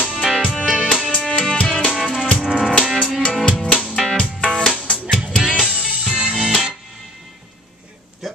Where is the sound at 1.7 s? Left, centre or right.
Centre.